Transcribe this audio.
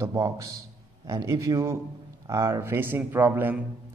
The box. And if you are facing problem